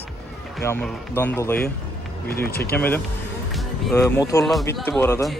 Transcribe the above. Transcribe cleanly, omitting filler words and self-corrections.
Yağmurdan dolayı videoyu çekemedim. Motorlar bitti bu arada.